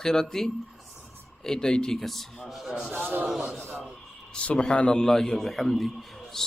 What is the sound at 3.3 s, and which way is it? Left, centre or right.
Speech, centre.